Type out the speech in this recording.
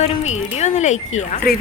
Video ഒന്ന് like ചെയ്യുക.